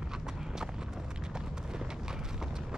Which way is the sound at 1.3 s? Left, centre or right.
Right.